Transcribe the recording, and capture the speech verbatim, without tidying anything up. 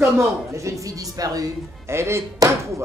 Comment, la jeune fille disparue? Elle est introuvable.